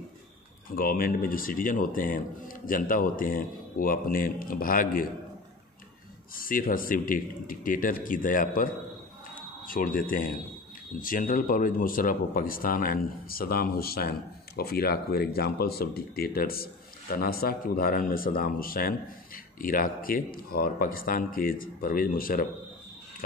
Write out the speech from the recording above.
Government में जो citizen होते हैं, जनता होते हैं, वो अपने भाग्य सिर्फ और सिर्फ डिक्टेटर की दया पर छोड़ देते हैं। General Pervez Musharraf of Pakistan and Saddam Hussein of Iraq were examples of dictators. तानाशाह के उदाहरण में सद्दाम हुसैन इराक के और पाकिस्तान के परवेज़ मुशर्रफ।